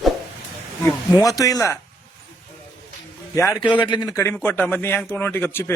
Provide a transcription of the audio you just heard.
30 ಇಲ್ಲ, 2 ಕಿಲೋ ಗಟ್ಲೆ ನಿನ್ ಕಡಿಮೆ ಕೊಟ್ಟ. ಮತ್ ನೀ ಹೆಂಗ್ ತೊಗೊಂಡ್ ಹೊಂಟಿ ಗಪ್ಚಿಪಿ?